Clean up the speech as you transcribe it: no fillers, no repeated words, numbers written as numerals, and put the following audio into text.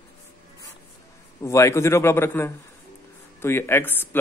y को 0 बराबर रखना है, तो ये x